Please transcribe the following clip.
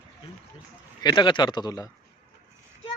येतं का चरता तुला?